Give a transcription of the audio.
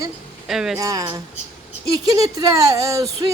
Evet. Ya. 2 litre su.